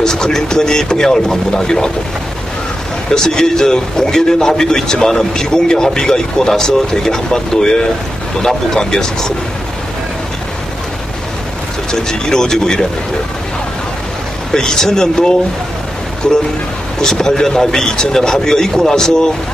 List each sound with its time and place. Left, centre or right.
0.0 s a man's voice: centre
3.1 s a man's voice: centre
11.9 s a man's voice: centre
14.5 s a man's voice: centre
17.0 s a man's voice: centre